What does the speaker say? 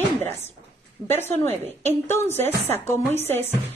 Almendras. Verso 9. Entonces sacó Moisés